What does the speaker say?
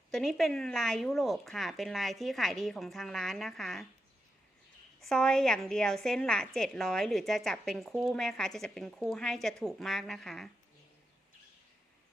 ตัวนี้เป็นลายยุโรปค่ะ เป็นลายที่ขายดีของทางร้านนะคะ สร้อยอย่างเดียวเส้นละ700หรือจะจับเป็นคู่แม่ค้าจะจับเป็นคู่ให้จะถูกมากนะคะ